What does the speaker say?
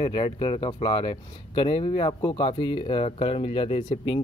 Red colour का flower है। कनेर में भी आपको काफ़ी कलर मिल जाते हैं, जैसे पिंक।